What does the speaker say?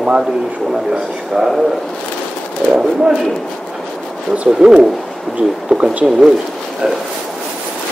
Tomados dos comentários. Esses caras, eu imagino. Você viu o de Tocantins hoje? É.